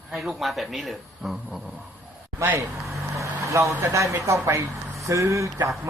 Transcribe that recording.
ให้ลูกมาแบบนี้เลย อ๋อ ไม่ เราจะได้ไม่ต้องไปซื้อจาก